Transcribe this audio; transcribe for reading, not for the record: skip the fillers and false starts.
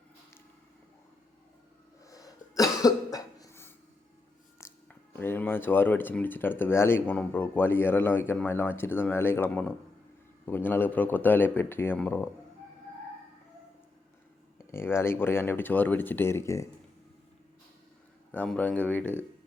வேணுமா சோறு வடித்து முடிச்சுட்டு அடுத்த வேலைக்கு போகணும் ப்ரோ. கோழி இறெல்லாம் வைக்கணுமா, எல்லாம் வச்சுட்டு தான் வேலைக்கு கிளம்பணும். கொஞ்ச நாளுக்கு அப்புறம் கொத்த வேலையை போய்ட்டுருக்கேன் ப்ரோ. வேலைக்கு போகிறக்காண்டி எப்படி சோறு வடிச்சிட்டே இருக்கேன். அதான் ப்ரோ எங்கள் வீடு.